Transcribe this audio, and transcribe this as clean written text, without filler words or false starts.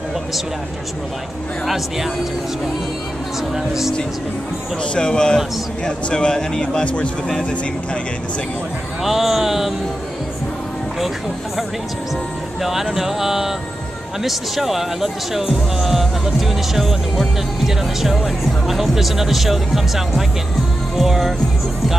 What the suit actors were like as the actors. Yeah. So that was a good little plus. Yeah. So any last words for the fans? I seem kind of getting the signal. Go Go Power Rangers. No, I don't know. I missed the show. I love the show. I love doing the show and the work that we did on the show. And I hope there's another show that comes out like it. Or God.